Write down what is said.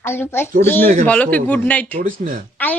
চড়িস না এখানে। বলো কি গুড নাইট। চড়িস না।